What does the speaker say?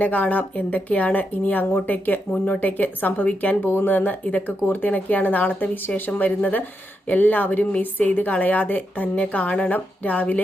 കാണാം എന്തൊക്കെയാണ് ഇനി അങ്ങോട്ടേക്ക് മുന്നോട്ടേക്ക് സംഭവിക്കാൻ പോകുന്നതെന്ന്. ഇതൊക്കെ കോർത്തിണക്കിയാണ് നാളത്തെ വിശേഷം വരുന്നത്. എല്ലാവരും മിസ് ചെയ്ത് കളയാതെ തന്നെ കാണണം. രാവിലെ.